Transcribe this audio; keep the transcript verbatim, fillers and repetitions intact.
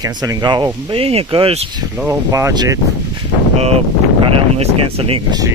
Cancelling au bine căști low budget uh, care au noise cancelling și.